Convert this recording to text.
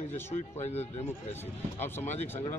Is a sweet point of democracy. आप सामाजिक संगठन।